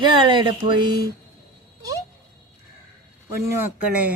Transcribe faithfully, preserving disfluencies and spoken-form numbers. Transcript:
ഒരാളെവിടെ പോയി? പൊന്നു മക്കളെ.